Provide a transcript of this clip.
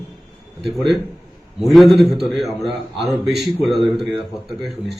যাতে করে মহিলাদের ভেতরে আমরা আরও বেশি করে তাদের ভেতরে নিরাপত্তাকে সুনিশ্চিত।